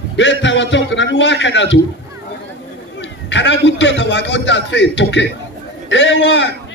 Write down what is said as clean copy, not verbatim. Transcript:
Beektaa, waa tokko namni waa kadhatu kadhaa guddoo ta Waaqa hojjaat fe'e tokke. Ee Waaqa.